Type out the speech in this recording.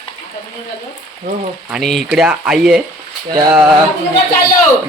आणि इकडे आई आहे त्या.